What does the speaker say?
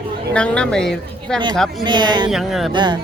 นั่งนำไอ้แฟนคลับอีแม่อีหยังน่ะเพิ่น